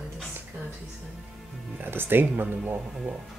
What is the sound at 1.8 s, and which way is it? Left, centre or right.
Speech, right.